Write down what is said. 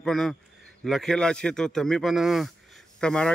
પણ લખેલા છે. તો તમે પણ તમારા.